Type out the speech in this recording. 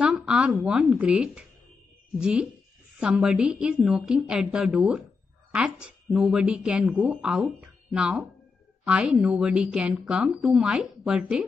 Some are one great. G. Somebody is knocking at the door. H. Nobody can go out now. I. Nobody can come to my birthday.